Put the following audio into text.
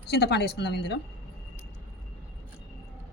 చింతపండు వేసుకుందాం ఇందులో.